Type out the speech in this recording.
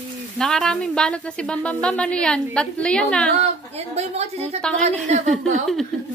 Nakaraming balot na si Bambam Bam. Ano yan? Tatlo yan ah. Bambam. Yan ba yung mga chinachat mo kanina, Bambam?